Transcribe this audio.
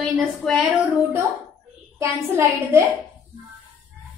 இந்த ஸ்கொயரும் ரூட்டும் கேன்சல் ஆயிடுது.